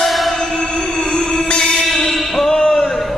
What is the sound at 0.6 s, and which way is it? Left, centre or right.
Music, centre.